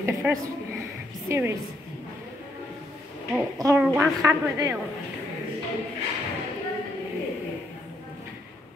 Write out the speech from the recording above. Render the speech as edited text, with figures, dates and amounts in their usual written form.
The first series. Or 100 L.